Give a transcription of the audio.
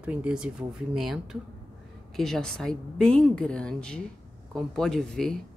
Em desenvolvimento, que já sai bem grande, como pode ver.